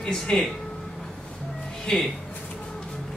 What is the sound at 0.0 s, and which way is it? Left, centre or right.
Speech, centre.